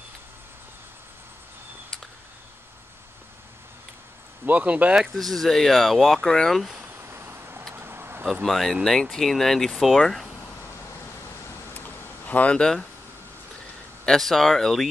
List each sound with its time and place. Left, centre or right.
4.5 s speech: right
5.0 s speech: centre
7.0 s vehicle: right
8.5 s speech: centre
11.7 s a sound: left
14.0 s speech: centre